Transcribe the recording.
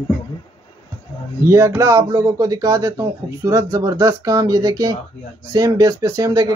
ये अगला आप लोगों को दिखा देता हूँ, खूबसूरत ज़बरदस्त काम। ये देखें सेम बेस पे सेम देखें।